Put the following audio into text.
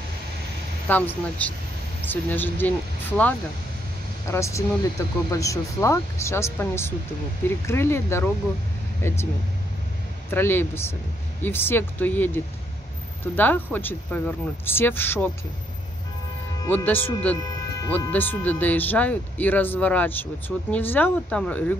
Там, значит, сегодня же день флага. Растянули такой большой флаг. Сейчас понесут его. Перекрыли дорогу этими троллейбусами. И все, кто едет туда, хочет повернуть, все в шоке. Вот до сюда доезжают и разворачиваются. Вот нельзя вот там.